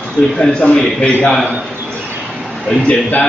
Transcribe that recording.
所以看上面也可以看，很简单。